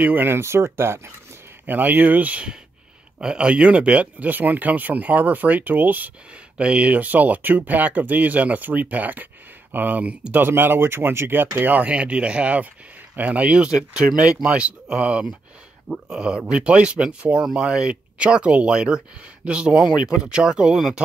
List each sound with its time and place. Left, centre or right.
0.0 s speech: right
0.4 s speech: right
1.7 s speech: right
3.2 s speech: centre
4.3 s speech: right
6.5 s speech: right
11.8 s speech: right